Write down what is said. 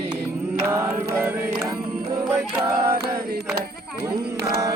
இந்நாள் வரை அன்பு வைத்தாதரித்த உன்னால்.